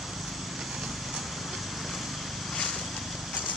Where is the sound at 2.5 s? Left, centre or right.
Centre.